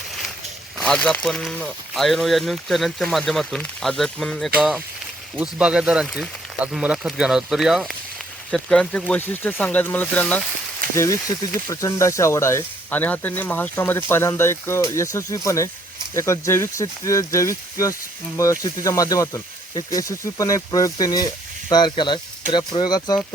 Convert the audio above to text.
आज आपण आयनो या न्यूज चॅनलच्या माध्यमातून आज आपण एका ऊस बागायतदारांची आज मुलाखत घेणार आहोत. तर या शेतकऱ्यांचे एक वैशिष्ट्य सांगायचं म्हणलं तर यांना जैविक शेतीची प्रचंड अशी आवड आहे आणि हा त्यांनी महाराष्ट्रामध्ये पहिल्यांदा एक यशस्वीपणे एक जैविक शेतीच्या माध्यमातून एक यशस्वीपणे एक प्रयोग त्यांनी तयार केला आहे. तर या प्रयोगाचा.